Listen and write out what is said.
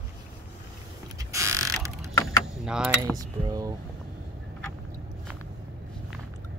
Nice, bro.